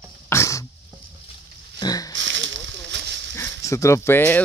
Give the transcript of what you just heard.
Es otro pedo.